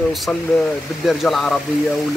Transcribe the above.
وصل بالدارجة العربية.